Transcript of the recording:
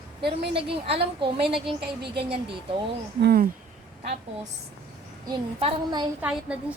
Pero may naging, alam ko, may naging kaibigan yan dito. Tapos, yun, parang nahihikayat na din.